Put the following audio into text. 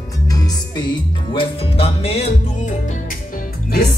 Respeito é fundamento. Nesse